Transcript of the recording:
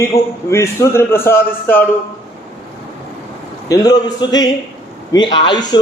మీకు విస్తృతిని ప్రసాదిస్తాడు. ఎందులో విస్తృతి? మీ ఆయుష్.